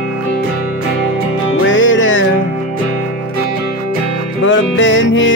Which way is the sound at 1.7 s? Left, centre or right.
Left.